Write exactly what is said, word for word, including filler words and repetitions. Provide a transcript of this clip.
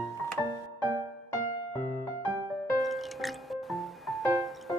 (no speech)